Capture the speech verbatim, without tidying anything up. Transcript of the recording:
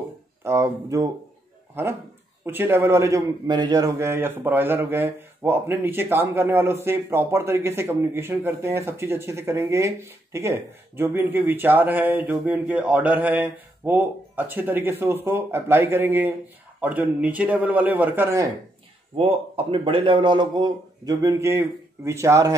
जो है ना ऊंचे लेवल वाले जो मैनेजर हो गए या सुपरवाइजर हो गए, वो अपने नीचे काम करने वालों से प्रॉपर तरीके से कम्युनिकेशन करते हैं, सब चीज़ अच्छे से करेंगे, ठीक है। जो भी उनके विचार है, जो भी उनके ऑर्डर है, वो अच्छे तरीके से उसको अप्लाई करेंगे। और जो नीचे लेवल वाले वर्कर हैं वो अपने बड़े लेवल वालों को जो भी उनके विचार हैं।